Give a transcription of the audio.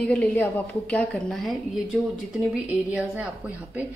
Vinegar ले लिया। अब आपको क्या करना है, ये जो जितने भी एरियाज हैं आपको यहाँ पे।